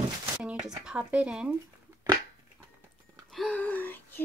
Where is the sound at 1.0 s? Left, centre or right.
Centre.